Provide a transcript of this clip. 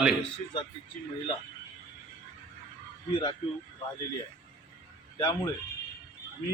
SC जातीची महिला ही राखीव राहिलेली आहे. त्यामुळे मी.